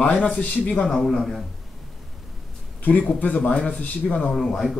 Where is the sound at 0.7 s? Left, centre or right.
Centre.